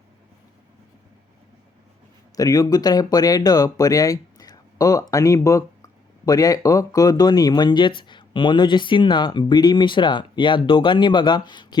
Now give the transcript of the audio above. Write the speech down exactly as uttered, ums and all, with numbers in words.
तर योग्य उत्तर आहे पर्याय ड, पर्याय अ आणि ब, पर्याय अ क दोन्ही, म्हणजेच मनोज सिन्हा, बी डी मिश्रा या दोघांनी बघा.